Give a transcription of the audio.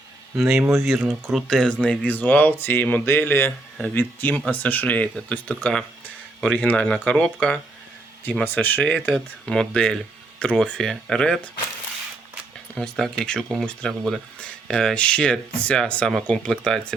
Неймовірно крутезний візуал цієї моделі від Team Associated. Ось така оригінальна коробка Team Associated, модель Trophy Red. Ось так, якщо комусь треба буде. Ще ця сама комплектація.